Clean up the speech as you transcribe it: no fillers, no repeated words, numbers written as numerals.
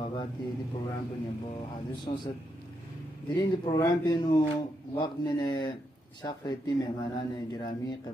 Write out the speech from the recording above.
باباتی دی پروگرام پو ن٘یمبو حاضر سونگسید۔ دیرِنگ دی پروگرام پِنگ نُو وقت مینے شخفا یودپی مہمانان گرامی۔